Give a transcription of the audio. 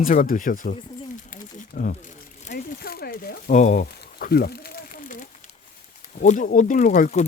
연세가 드셔서. 선생님 알지? 어. 알지 타고 가야 돼요? 큰일 나. 어디로 갈 건데요? 어디로 갈 거?